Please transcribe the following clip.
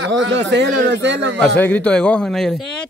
Los celos, los celos. Hacer el grito de Gohan, Nayeli.